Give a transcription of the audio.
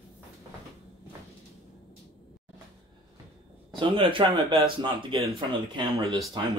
So I'm going to try my best not to get in front of the camera this time.